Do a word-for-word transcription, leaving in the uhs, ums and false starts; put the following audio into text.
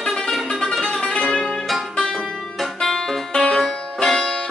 (no speech)